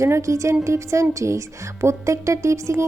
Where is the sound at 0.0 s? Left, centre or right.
Right.